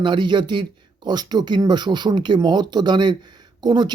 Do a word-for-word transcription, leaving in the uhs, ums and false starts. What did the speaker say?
নারী জাতির কষ্ট কিংবা শোষণকে মহত্ব দানের কোনো।